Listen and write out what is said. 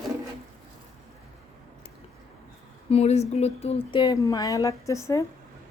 মরিচগুলো তুলতে মায়া লাগতেছে।